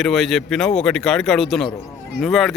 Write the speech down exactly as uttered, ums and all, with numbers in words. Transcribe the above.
ఇరవై చెప్పినావు, ఒకటి కాడికి అడుగుతున్నారు. నువ్వే.